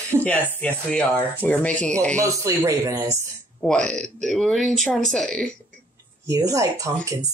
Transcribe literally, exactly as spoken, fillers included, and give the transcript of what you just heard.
Yes, yes, we are. We are making Well, a... mostly Raven is. What? What are you trying to say? You like pumpkin.